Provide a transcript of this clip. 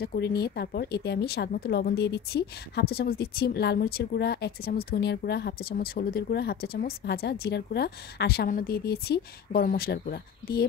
করে নিয়ে তারপর এতে আমি স্বাদ মতো লবণ দিয়ে দিচ্ছি, হাফ চা চামচ দিচ্ছি লাল মরিচের গুঁড়া, 1 চা চামচ ধনিয়ার গুঁড়া, হাফ চা চামচ হলুদের গুঁড়া, হাফ চা চামচ ভাজা জিরার গুঁড়া, আর সামান্য দিয়ে দিয়েছি গরম মশলার গুঁড়া। দিয়ে